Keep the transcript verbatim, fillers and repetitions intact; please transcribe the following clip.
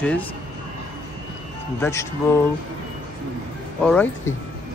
Is vegetable. Alrighty.